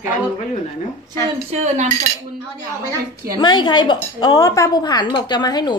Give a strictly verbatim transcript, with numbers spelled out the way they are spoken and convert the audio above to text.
แกหนูก็อยู่ไหนเนาะ ชื่อชื่อนามสกุล เอานี่ออกไปนะ เขียน ไม่ใครบอก อ๋อป้าปูผันบอกจะมาให้หนู